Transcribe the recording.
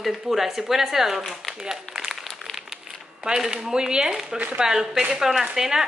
Tempura y se pueden hacer al horno, mirad. Vale, entonces muy bien, porque esto para los peques, para una cena,